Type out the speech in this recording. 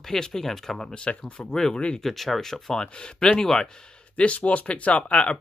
PSP games come up in a second for real, really good charity shop find. But anyway, this was picked up at a